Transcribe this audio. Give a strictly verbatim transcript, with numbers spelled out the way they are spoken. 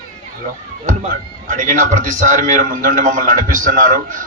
Hello, అడిగిన ప్రతిసారి మీరు ముందుండి మమ్మల్ని నడిపిస్తున్నారు.